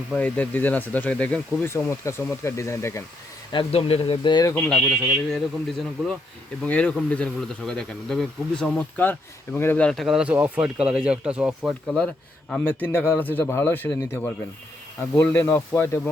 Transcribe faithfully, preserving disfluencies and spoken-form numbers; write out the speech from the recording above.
এদের ডিজাইন আছে। দর্শক দেখেন, খুবই চমৎকার চমৎকার ডিজাইন দেখেন, একদম লেটেস্ট এরকম লাগবে দর্শক, এরকম ডিজাইনগুলো এবং এরকম ডিজাইনগুলো দর্শক দেখেন, দেখবেন খুবই চমৎকার। এবং এর ভিতরে আরেকটা কালার আছে off white colour, এই যে একটা আছে off white colour. আমি তিনটা কালার আছে, যেটা ভালো লাগে সেটা নিতে পারবেন। আর golden, off white এবং।